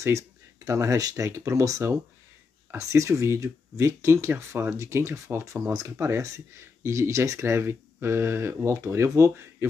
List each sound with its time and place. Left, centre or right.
0.7 s speech: right